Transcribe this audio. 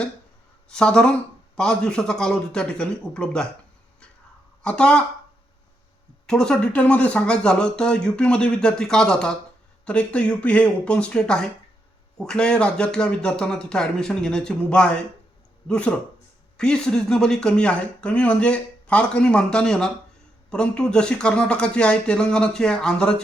साधारण 5 दिवसाचा कालावधी त्या ठिकाणी उपलब्ध आहे. आता थोडंसं डिटेलमध्ये सांगायचं झालं तर यूपीमध्ये विद्यार्थी का जातात? तर एक तर यूपी हे ओपन स्टेट आहे, कुठल्याही राज्यातल्या विद्यार्थ्यांना तिथं ॲडमिशन घेण्याची मुभा आहे. दुसरं, फीस रिजनेबली कमी आहे. कमी म्हणजे फार कमी म्हणता नाही येणार, परंतु जशी कर्नाटकाची आहे, तेलंगणाची आहे, आंध्राची.